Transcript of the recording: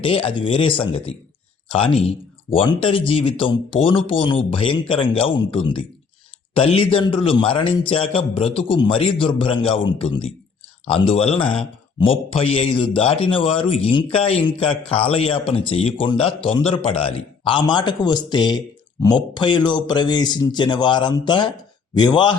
అది వేరే సంగతి. కానీ ఒంటరి జీవితం పోను పోను భయంకరంగా ఉంటుంది. తల్లిదండ్రులు మరణించాక బ్రతుకు మరీ దుర్భరంగా ఉంటుంది. అందువలన 35 దాటిన వారు ఇంకా ఇంకా కాలయాపన చేయకుండా తొందరపడాలి. ఆ మాటకు వస్తే 30లో ప్రవేశించిన వారంతా వివాహ.